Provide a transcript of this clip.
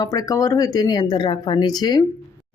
આપણે કવર હોય તેની અંદર રાખવાની છે.